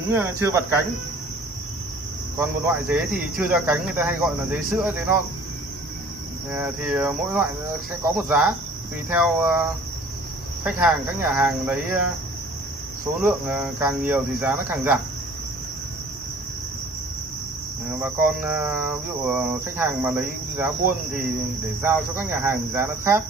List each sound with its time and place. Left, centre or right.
0.1 s cricket: centre
2.3 s speech: centre
6.5 s speech: centre
10.6 s speech: centre
13.2 s speech: centre
18.0 s speech: centre
21.8 s cricket: centre